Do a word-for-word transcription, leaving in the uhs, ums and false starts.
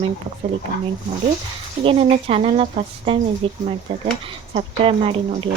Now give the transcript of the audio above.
Comment ಬಾಕ್ಸಲ್ಲಿ comment ಮಾಡಿ. ಹಾಗೆ ನನ್ನ ಚಾನಲ್ನ first time visit ಮಾಡ್ತಾಯಿದ್ರೆ ಸಬ್ಸ್ಕ್ರೈಬ್ ಮಾಡಿ ನೋಡಿ.